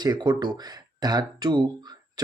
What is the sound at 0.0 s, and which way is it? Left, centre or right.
Speech, right.